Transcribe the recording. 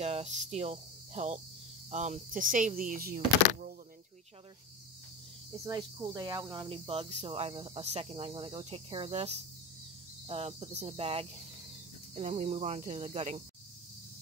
Steel pelt. To save these, you roll them into each other. It's a nice cool day out. We don't have any bugs, so I have a second. I'm going to go take care of this, put this in a bag, and then we move on to the gutting.